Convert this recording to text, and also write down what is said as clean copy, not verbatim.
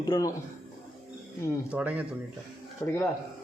விட்டுறணும். தொடங்க துணிட்டேன். படிக்கலா?